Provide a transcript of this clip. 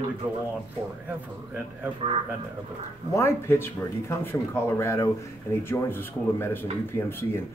To go on forever and ever and ever. Why Pittsburgh? He comes from Colorado and he joins the School of Medicine, UPMC, in